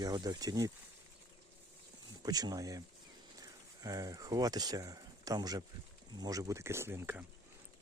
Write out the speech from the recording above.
Ягода в тіні починає ховатися, там вже може бути кислинка.